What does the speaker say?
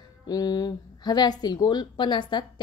हव्या असतील, गोल पण असतात.